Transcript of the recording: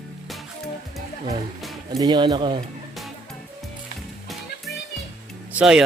Yan. Andun yung anak ko. So, yun.